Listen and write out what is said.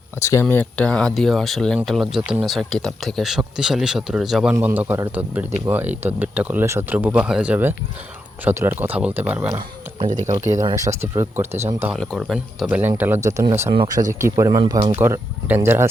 আজকে আমি একটা আদি ও আসল ল্যাংটা লজ্জাতুন্নেসার কিতাব থেকে শক্তিশালী শত্রুর জবান বন্ধ করার তদবির দিব। এই তদবিরটা করলে শত্রু বোবা হয়ে যাবে, শত্রু আর কথা বলতে পারবে না। আপনি যদি কাউকে এই ধরনের শাস্তি প্রয়োগ করতে চান তাহলে করবেন। তবে ল্যাংটা লজ্জাতুন্নেসার নকশা যে কী পরিমাণ ভয়ঙ্কর, ডেঞ্জারাস।